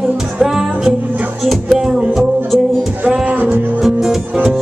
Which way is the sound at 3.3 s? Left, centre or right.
Right.